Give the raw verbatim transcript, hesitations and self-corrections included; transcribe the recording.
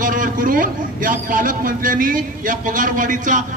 पगारवाढ करून या पालकमंत्र्यांनी या पगारवाढीचा.